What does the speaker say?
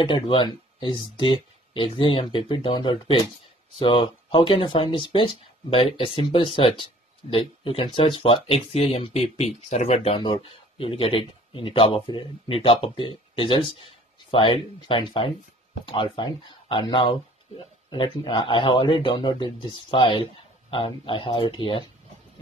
Highlighted one is the XAMPP download page. So how can you find this page? By a simple search. Like you can search for XAMPP server download. You will get it in the top of the results. File, find, all fine. And now I have already downloaded this file and I have it here.